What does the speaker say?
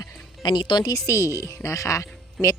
อันนี้ต้นที่ 4 นะคะ เม็ด